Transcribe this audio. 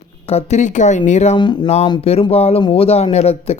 கத்திரிக்காய் நிறம் நாம் பெரும்பாலும் ஊதா நிறத்து.